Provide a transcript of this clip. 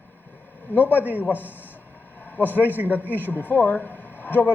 Nobody was raising that issue before. Joel.